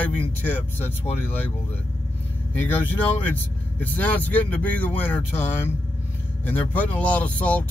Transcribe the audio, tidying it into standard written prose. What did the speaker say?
Tips, that's what he labeled it. He goes, you know, it's now it's getting to be the winter time, and they're putting a lot of salt.